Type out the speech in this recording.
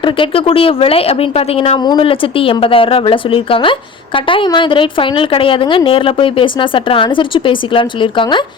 கேட்கக்கூடிய விலை அப்படின்னு பார்த்தீங்கன்னா 3,80,000 ரூபா விலை சொல்லியிருக்காங்க. கட்டாயமாக இந்த ரேட் ஃபைனல் கிடையாதுங்க. நேரில் போய் பேசினா சற்று அனுசரித்து பேசிக்கலாம்னு சொல்லியிருக்காங்க.